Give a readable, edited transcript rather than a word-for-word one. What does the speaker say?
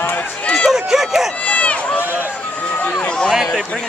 He's gonna kick it! Why aren't they bringing